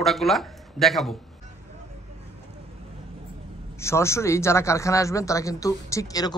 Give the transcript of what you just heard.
প্রোডাক্টগুলো দেখাবো। সরাসরি যারা কারখানায় আসবেন তারা কিন্তু ঠিক এরকম।